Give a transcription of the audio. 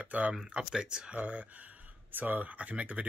Update, so I can make the video.